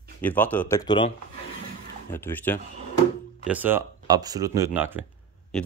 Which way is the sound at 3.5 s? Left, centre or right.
Centre.